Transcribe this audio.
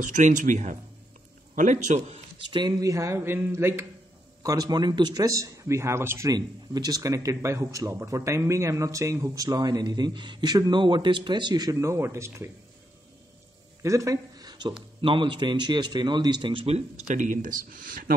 Strains we have. Alright, so strain we have in like corresponding to stress, we have a strain which is connected by Hooke's law. But for time being, I'm not saying Hooke's law and anything. You should know what is stress, you should know what is strain. Is it fine? So normal strain, shear strain, all these things we'll study in this. Now